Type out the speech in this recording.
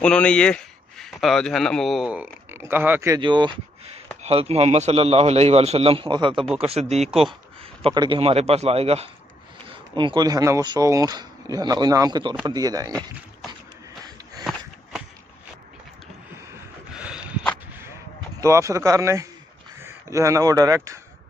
उन्होंने ये जो है ना वो कहा कि जो हज़रत मोहम्मद सल्लल्लाहु अलैहि वसल्लम और हज़रत अबू बकर सिद्दीक़ को पकड़ के हमारे पास लाएगा उनको जो है ना वो 100 ऊँट जो है ना वो इनाम के तौर पर दिए जाएंगे। तो आप सरकार ने जो है ना वो डायरेक्ट।